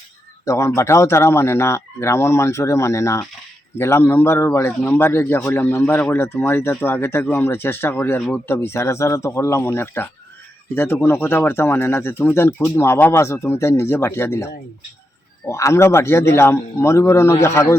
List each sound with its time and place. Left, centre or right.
0.4 s speech: left